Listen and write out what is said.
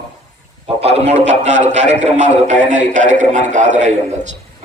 13-14 కార్యక్రమాలకు పైన ఈ కార్యక్రమానికి హాజరై ఉండొచ్చు.